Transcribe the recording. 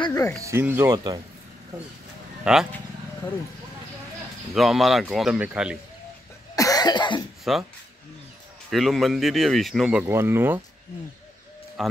Scene જો હતા. હા, જો અમારા ગામ તમે ખાલી પેલું મંદિર એ વિષ્ણુ ભગવાનનું. આ.